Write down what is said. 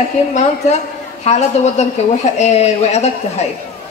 Laakiin maanta xaaladda waddanka way adag tahay.